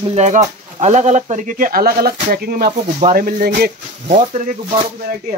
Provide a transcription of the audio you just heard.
मिल जाएगा। अलग अलग तरीके के अलग अलग पैकिंग में आपको गुब्बारे मिल जाएंगे। बहुत तरह के गुब्बारों की वैरायटी है।